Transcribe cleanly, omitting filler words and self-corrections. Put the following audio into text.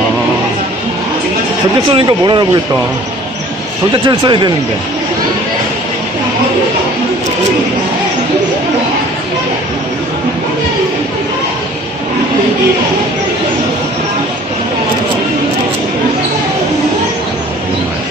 저렇게 쏘니까 뭘 알아보겠다. 저렇게 써야 되는데.